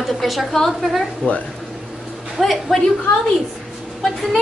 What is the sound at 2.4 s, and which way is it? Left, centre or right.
Speech, centre.